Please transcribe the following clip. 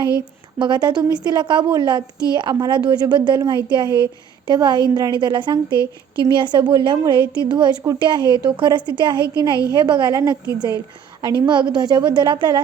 नाही? मग आता तुम्हीच तिला का बोललात की आम्हाला ध्वजबद्दल माहिती आहे? तेव्हा इंद्राणी त्याला सांगते की मी असं बोलल्यामुळे ती ध्वज कुठे आहे, तो खरंच तिथे आहे की नाही हे बघायला नक्कीच जाईल आणि मग ध्वजाबद्दल आपल्याला.